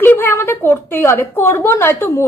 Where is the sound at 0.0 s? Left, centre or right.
Left.